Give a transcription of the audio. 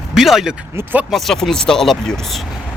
Bir aylık mutfak masrafımızı da alabiliyoruz.